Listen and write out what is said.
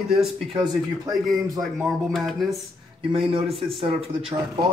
This because if you play games like Marble Madness, you may notice it's set up for the trackball.